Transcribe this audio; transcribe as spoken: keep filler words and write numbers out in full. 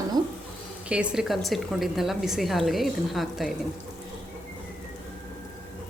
ನಾನು ಕೇಸರಿ ಕಲಸಿಟ್ಕೊಂಡಿದ್ನಲ್ಲ ಬಿಸಿ ಹಾಲಿಗೆ, ಇದನ್ನು ಹಾಕ್ತಾಯಿದ್ದೀನಿ.